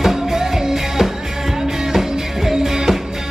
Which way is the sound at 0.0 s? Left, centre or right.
Centre.